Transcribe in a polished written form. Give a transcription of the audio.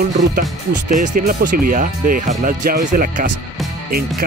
Ruta, ustedes tienen la posibilidad de dejar las llaves de la casa en